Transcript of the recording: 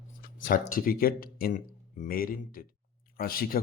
Certificate in marine. শিক্ষা।